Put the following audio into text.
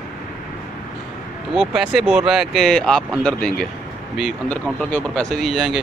तो वो पैसे बोल रहा है कि आप अंदर देंगे, अभी अंदर काउंटर के ऊपर पैसे दिए जाएंगे।